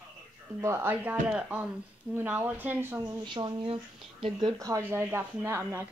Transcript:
But I got a Lunala tin, so I'm going to be showing you the good cards that I got from that. I'm not